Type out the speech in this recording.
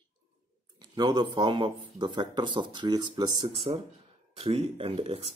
Now the form of the factors of 3x plus 6 are 3 and x.